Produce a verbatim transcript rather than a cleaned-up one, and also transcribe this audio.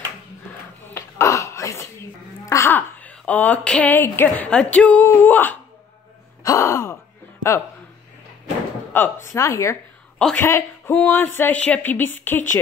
Oh, aha. Okay, g- do. Oh, oh, oh, it's not here. Okay, who wants a Chef Pee Pee's Kitchen?